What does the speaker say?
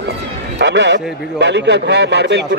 আমরা বালিকা ঘ মার্বেল।